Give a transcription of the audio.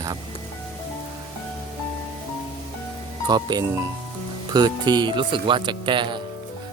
ครับ ก็เป็น พืชที่รู้สึกว่าจะแก้